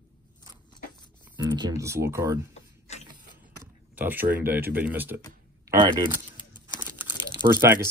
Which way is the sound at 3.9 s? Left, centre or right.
Centre.